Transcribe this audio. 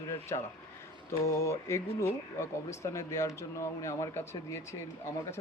চারা। তো এগুলো কবরস্থানে দেওয়ার জন্য উনি আমার কাছে দিয়েছেন, আমার কাছে।